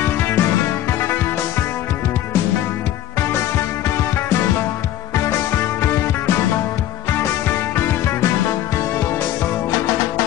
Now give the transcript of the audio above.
(no speech)